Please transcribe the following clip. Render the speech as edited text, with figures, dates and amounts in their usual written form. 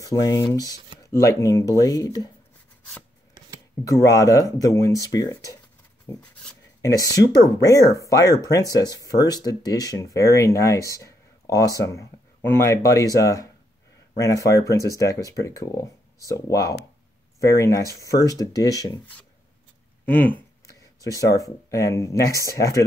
Flames, Lightning Blade, Grada, the Wind Spirit, and a super rare Fire Princess first edition. Very nice. Awesome. One of my buddies ran a Fire Princess deck. It was pretty cool. So, wow. Very nice first edition. So we start, and next after